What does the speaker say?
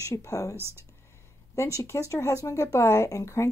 She posed. Then she kissed her husband goodbye and cranked.